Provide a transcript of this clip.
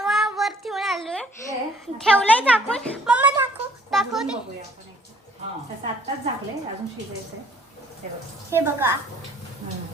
वर ठेवून आलोय, ठेवलंय झाकून. मम्मा, दाखव, दाखवते. बघूया आपण एकदा. तसं आत्ताच झाकलंय, अजून शिजायचंय. हे बघ. हे बघा.